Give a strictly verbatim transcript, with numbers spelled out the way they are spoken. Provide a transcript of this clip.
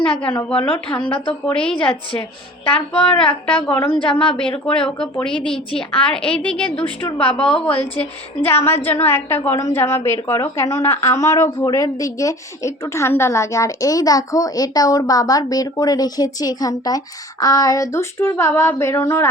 না কেন বলো, ঠান্ডা তো পড়েই যাচ্ছে। তারপর একটা গরম জামা বের করে ওকে পরিয়ে দিয়েছি। আর এইদিকে দুষ্টুর বাবাও বলছে যে আমার জন্য একটা গরম জামা বের করো, কেননা আমারও ভোরের দিকে একটু ঠান্ডা লাগে। আর এই দেখো, এটা ওর বাবার বের করে রেখেছি এখানটায়। আর দুষ্টুর বাবা বেরোনোর।